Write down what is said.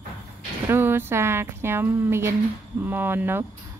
គ្រួសារខ្ញុំមានមនុស្ស។